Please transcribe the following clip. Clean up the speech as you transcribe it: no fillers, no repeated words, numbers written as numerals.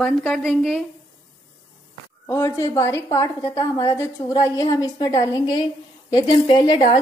बंद कर देंगे। और जो बारीक पार्ट बचा था हमारा जो चूरा, ये हम इसमें डालेंगे। यदि हम पहले डाल